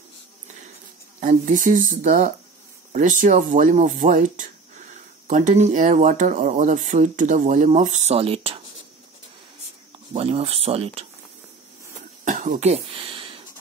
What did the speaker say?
And this is the ratio of volume of void containing air, water or other fluid to the volume of solid. Volume of solid. Okay.